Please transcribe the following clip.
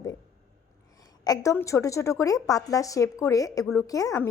একদম ছোট ছোট করে পাতলা শেপ করে এগুলোকে আমি।